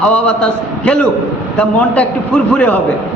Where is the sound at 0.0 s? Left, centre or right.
Centre.